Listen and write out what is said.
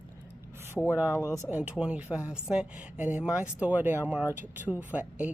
$4.25. And in my store, they are marked 2 for